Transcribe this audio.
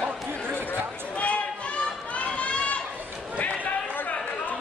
Oh, dude, there's a couch in the.